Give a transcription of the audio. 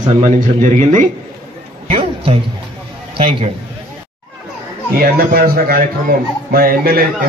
సన్మానించడం జరిగింది. Thank you. ఈ అన్నప్రాసన కార్యక్రమం మా ఎమ్మెల్యే.